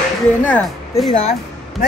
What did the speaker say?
இது என்ன தெரியுதா?